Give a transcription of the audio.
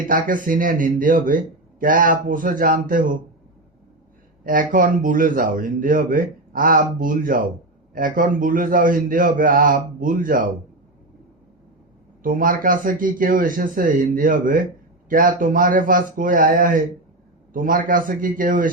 তাকে চিনেন? হিন্দি হবে क्या आप उसे जानते हो। এখন ভুলে যাও। হিন্দি হবে आप भूल जाओ। এখন ভুলে যাও। হিন্দি হবে आप भूल जाओ। তোমার কাছে কি কেউ এসেছে? হিন্দি হবে क्या तुम्हारे पास कोई आया है। তোমার কাছে কি কেউ